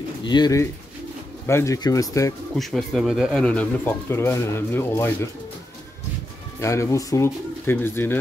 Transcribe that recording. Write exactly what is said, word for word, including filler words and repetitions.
Yeri bence kümeste kuş beslemede en önemli faktör ve en önemli olaydır. Yani bu suluk temizliğine.